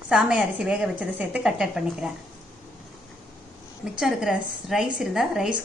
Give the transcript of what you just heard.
சாமை அரிசி வேக வச்சதை சேர்த்து கட்லெட் பண்ணிக்கிறேன். மிச்சம் இருக்கிற ரைஸ் இருந்தால் ரைஸ்.